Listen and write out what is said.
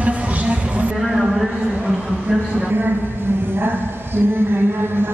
Labores de construcción si la disponibilidad siendo increíblemente.